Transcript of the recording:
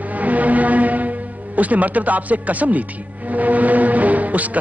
उसने मरते वक्त आपसे कसम ली थी। उस